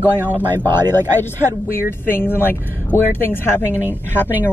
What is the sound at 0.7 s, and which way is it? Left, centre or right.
Speech, right.